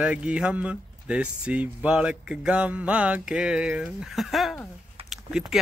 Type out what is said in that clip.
रहेगी हम देसी बालक गामा के। कितके।